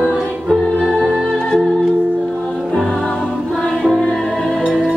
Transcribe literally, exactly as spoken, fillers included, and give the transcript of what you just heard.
Around my head.